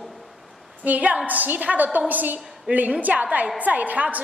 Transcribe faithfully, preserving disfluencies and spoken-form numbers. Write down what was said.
你让其他的东西凌驾在在它之。